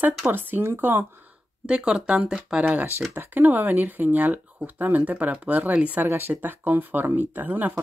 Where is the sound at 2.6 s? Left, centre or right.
Right.